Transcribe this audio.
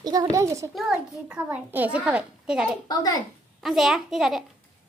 इखौ हरदो आंजोसो। जिखाबाय। ए जिखाबाय, दे जादो। बावदों। आं जाया, दे जादो।